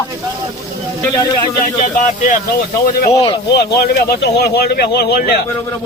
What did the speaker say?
11, 12, 13, 14, 14 રૂપિયા, 16, 16 રૂપિયા, 216, 16 રૂપિયા, 16, 16 લે.